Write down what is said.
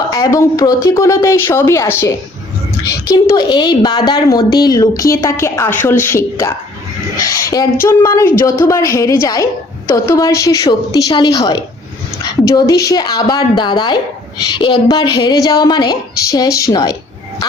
এবং প্রতিকূলতায় সবই আসে, কিন্তু এই বাধার মধ্যেই লুকিয়ে থাকে আসল শিক্ষা। একজন মানুষ যতবার হেরে যায়, ততবার সে শক্তিশালী হয়। যদি সে আবার দাঁড়ায়। একবার হেরে যাওয়া মানে শেষ নয়।